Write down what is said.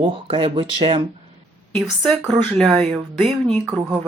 Охкає бичем. І все кружляє в дивній круговерті.